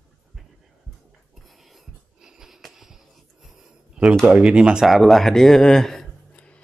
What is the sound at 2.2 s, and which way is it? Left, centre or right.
Wheeze, centre.